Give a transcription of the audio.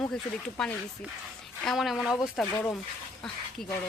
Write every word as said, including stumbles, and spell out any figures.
মুখে শুধু একটু পানি দিছি, এমন এমন অবস্থা গরম, আহ কি গরম।